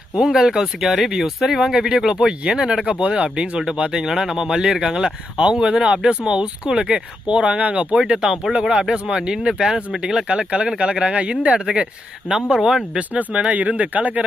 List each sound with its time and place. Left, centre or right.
0.2 s speech: centre
12.5 s speech: centre
13.0 s speech: right